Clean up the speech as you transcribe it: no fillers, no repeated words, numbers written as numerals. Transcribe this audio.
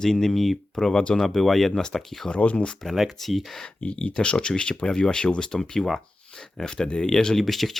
Innymi prowadzona była jedna z takich rozmów, prelekcji i też oczywiście pojawiła się, wystąpiła wtedy. Jeżeli byście chcieli